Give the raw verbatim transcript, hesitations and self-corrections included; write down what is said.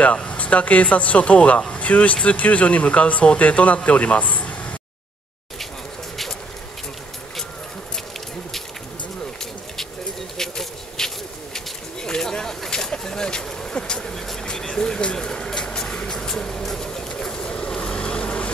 や北警察署等が救出救助に向かう想定となっております。